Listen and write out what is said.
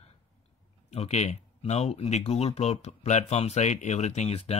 Okay, now in the Google platform side everything is done.